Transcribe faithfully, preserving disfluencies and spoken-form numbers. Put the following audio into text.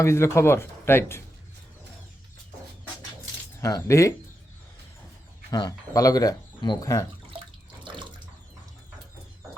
ভিজলে খবর টাইট। হ্যাঁ, দেখি। হ্যাঁ, ভালো করে মুখ। হ্যাঁ।